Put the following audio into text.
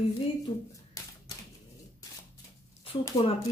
Tout qu'on a pu.